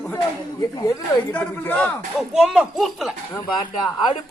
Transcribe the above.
எதுல வைக்கிறது? உம்மா கூத்துல. பாட்டா அடுப்பு.